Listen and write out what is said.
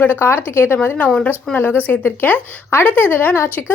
உங்களோட காரத்துக்கு ஏற்ற மாதிரி நான் 1.5 ஸ்பூன் அளவுக்கு சேர்த்துருக்கேன். அடுத்து இதில் நான் சிக்கன்